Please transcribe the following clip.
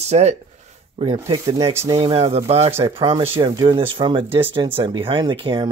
Set. We're going to pick the next name out of the box. I promise you I'm doing this from a distance. I'm behind the camera.